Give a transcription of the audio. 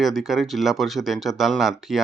अधिकारी, जिल्हा परिषद यांच्या दालनात ठिय्या.